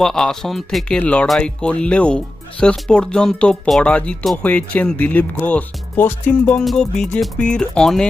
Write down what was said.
আসন থেকে লড়াই করলেও শেষ পর্যন্ত পরাজিত হয়েছেন দিলীপ ঘোষ। পশ্চিমবঙ্গ বিজেপির অনেক।